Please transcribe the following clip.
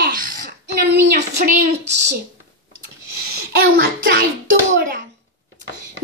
Na minha frente. É uma traidora.